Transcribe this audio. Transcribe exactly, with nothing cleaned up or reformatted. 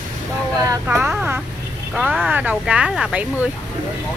Tô có có đầu cá là bảy mươi.